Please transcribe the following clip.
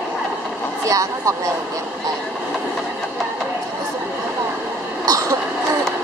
食看咧會。